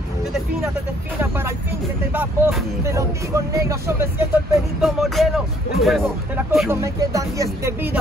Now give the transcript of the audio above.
Te defina para el fin que te va vos. Te lo digo, negro, yo me siento el Perito Moreno. De nuevo, te la corto, me quedan 10 de vida.